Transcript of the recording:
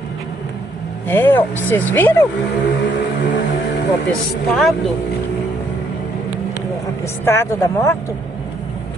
É, vocês viram? O abestado? O abestado da moto?